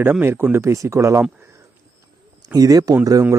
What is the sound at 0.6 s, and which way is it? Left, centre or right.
Speech, right.